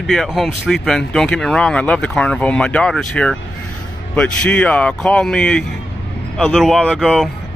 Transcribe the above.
Be at home sleeping. Don't get me wrong, I love the carnival. My daughter's here, but she called me a little while ago.